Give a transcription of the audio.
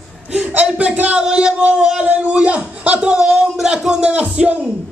El pecado llevó, aleluya, a todo hombre a condenación.